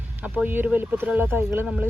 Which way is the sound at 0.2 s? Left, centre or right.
Centre.